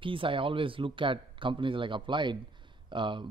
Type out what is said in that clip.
Piece I always look at companies like Applied.